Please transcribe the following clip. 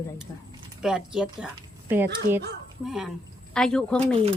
ใดคะ 87จ้ะ 87 แม่น อายุของแม่